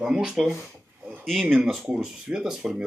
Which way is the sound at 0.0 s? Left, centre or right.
Centre.